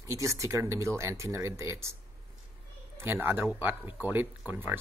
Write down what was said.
It is thicker in the middle and thinner at the edge. And other what we call it convergent.